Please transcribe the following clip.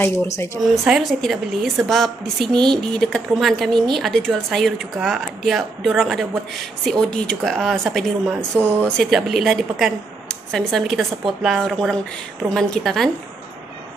Sayur saja. Sayur saya tidak beli sebab di sini, di dekat perumahan kami ini ada jual sayur juga. Dorang ada buat COD juga sampai di rumah. So saya tidak belilah di pekan. Sambil-sambil kita support lah orang-orang perumahan kita kan.